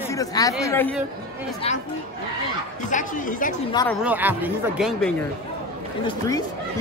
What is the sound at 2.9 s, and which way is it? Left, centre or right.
Speech, left.